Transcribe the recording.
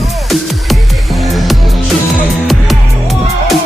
(no speech)